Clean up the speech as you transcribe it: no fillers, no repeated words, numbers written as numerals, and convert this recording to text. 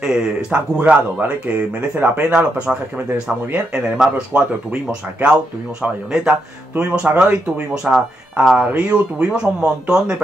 está currado, ¿vale? Que merece la pena, los personajes que meten están muy bien. En el Smash Bros 4 tuvimos a Cloud, tuvimos a Bayonetta, tuvimos a Roy, tuvimos a Ryu, tuvimos a un montón de